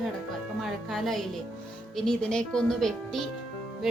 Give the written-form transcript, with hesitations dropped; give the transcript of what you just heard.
കിടക്കുക. ഇപ്പം മഴക്കാലമായില്ലേ, ഇനി ഇതിനെയൊക്കെ ഒന്ന് വെട്ടി.